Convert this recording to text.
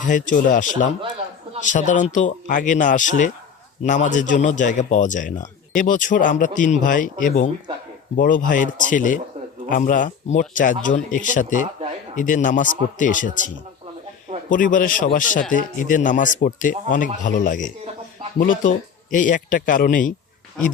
চলে আসলাম। সাধারণত আগে না আসলে নামাজের জন্য জায়গা পাওয়া যায় না। এবছর আমরা তিন ভাই এবং বড় ভাইয়ের ছেলে, আমরা মোট চারজন একসাথে ঈদের নামাজ পড়তে এসেছি। পরিবারের সবার সাথে ঈদের নামাজ পড়তে অনেক ভালো লাগে। মূলত এই একটা কারণেই।